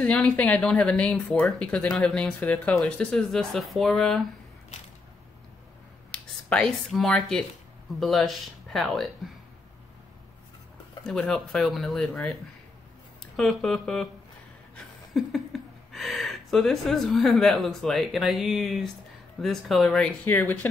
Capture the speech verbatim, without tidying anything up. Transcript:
The only thing I don't have a name for because they don't have names for their colors. This is the Sephora Spice Market Blush Palette. It would help if I open the lid, right? So this is what that looks like. And I used this color right here, which